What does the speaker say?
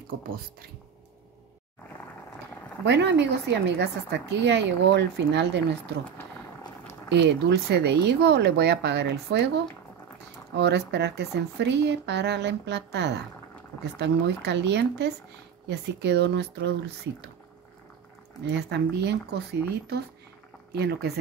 Postre. Bueno, amigos y amigas, hasta aquí ya llegó el final de nuestro dulce de higo. Le voy a apagar el fuego. Ahora esperar que se enfríe para la emplatada, porque están muy calientes y así quedó nuestro dulcito. Ya están bien cociditos y en lo que se